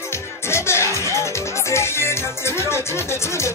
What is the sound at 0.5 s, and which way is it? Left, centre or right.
Music, left.